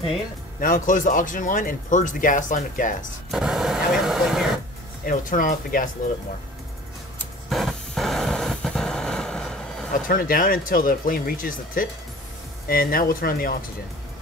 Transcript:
Now I'll close the oxygen line and purge the gas line with gas. Now we have a flame here, and it'll turn off the gas a little bit more. I'll turn it down until the flame reaches the tip, and now we'll turn on the oxygen.